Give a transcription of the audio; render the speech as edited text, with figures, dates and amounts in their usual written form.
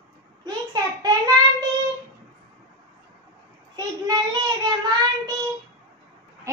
నీ చెప్పానా aunty? Signal లేదేమో ఆంటీ.